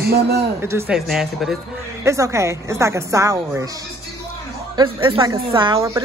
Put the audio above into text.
It just tastes nasty, but it's okay. It's like a sourish. It's like a sour, but